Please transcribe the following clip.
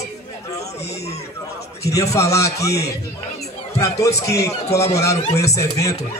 E queria falar aqui para todos que colaboraram com esse evento.